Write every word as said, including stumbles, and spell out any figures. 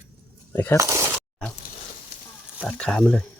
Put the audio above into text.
ไปครับ ตัดขามาเลย